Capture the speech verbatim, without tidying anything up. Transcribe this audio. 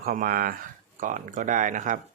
เข้ามาก่อนก็ได้นะครับ